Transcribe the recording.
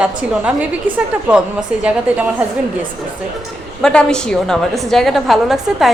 যাচ্ছিল না, মেবি কিছু একটা প্রবলেম আছে এই জায়গাতে, এটা আমার হাজবেন্ড গেস করছে, বাট আমি শিওর না। আমার কাছে জায়গাটা ভালো লাগছে তাই।